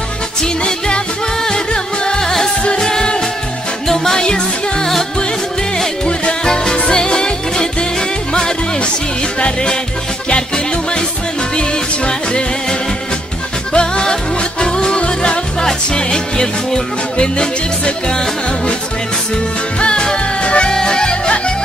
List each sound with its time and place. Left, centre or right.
0.4 s music: left
6.0 s music: left
13.7 s music: left
19.8 s music: left